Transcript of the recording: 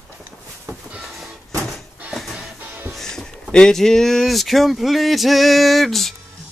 It is completed!